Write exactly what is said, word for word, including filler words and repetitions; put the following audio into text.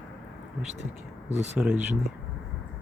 Бачите, який зосереджений.